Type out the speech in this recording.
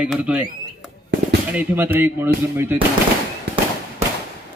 करतोय आणि इथे मात्र एक बोनस गुण मिळतोय.